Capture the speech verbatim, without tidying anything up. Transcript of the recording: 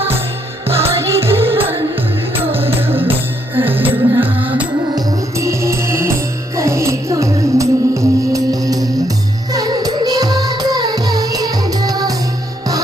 പാരിതിൽ വന്നൊരു കരുണാമൂർത്തി കൈതൊഴുന്നേ. കന്യാതനയനായി.